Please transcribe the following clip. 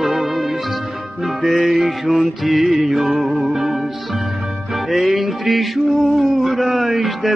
Bem juntinhos, entre juras de